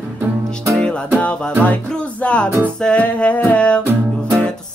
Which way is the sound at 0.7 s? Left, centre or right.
Centre.